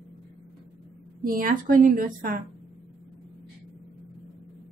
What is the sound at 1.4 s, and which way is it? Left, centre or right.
Speech, right.